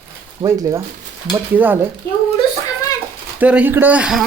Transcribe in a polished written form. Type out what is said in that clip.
बघितले का? मटकी झालं. एवढं सामान. तर इकडं.